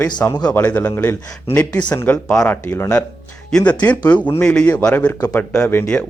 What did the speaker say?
சமூக வலைதளங்களில் நெட்டிசன்கள் பாராட்டியுள்ளனர். இந்த தீர்ப்பு உண்மையிலேயே வரவேற்கப்பட வேண்டிய